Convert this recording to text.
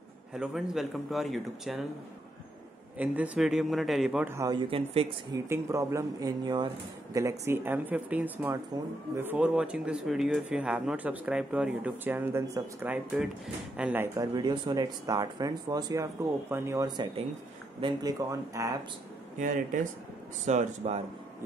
Hello friends, welcome to our YouTube channel. In this video I'm going to tell you about how you can fix heating problem in your Galaxy M15 smartphone. Before watching this video, if you have not subscribed to our YouTube channel, then subscribe to it and like our video. So let's start friends. First you have to open your settings, then click on apps. Here it is search bar.